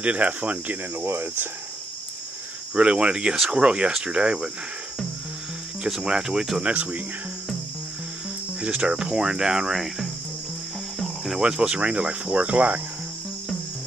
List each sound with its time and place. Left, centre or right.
0.0 s speech: right
0.9 s speech: right
2.7 s speech: right
5.9 s cricket: centre
6.6 s speech: right
8.5 s speech: right
8.9 s cricket: centre
11.4 s speech: right